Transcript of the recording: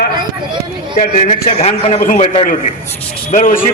त्या ड्रेनेजच्या घाणपणापासून वैतागले होते. दरवर्षी.